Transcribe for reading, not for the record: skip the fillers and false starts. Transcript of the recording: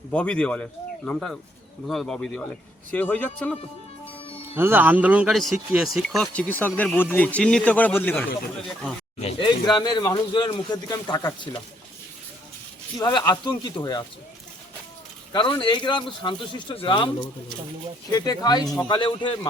ববি দেওয়ালের নামটা ববি দেওয়ালের, সে হয়ে যাচ্ছে না তো? দাদা, আন্দোলনকারী শিক্ষক চিকিৎসকদের বদলি চিহ্নিত করে বদলি করে। এই গ্রামের মানুষজনের মুখের দিকে আমি তাকাচ্ছিলাম, কিভাবে আতঙ্কিত হয়ে আছে। কারণ এই গ্রাম শান্তশিষ্ট গ্রাম, খেটে খায়, সকালে উঠে।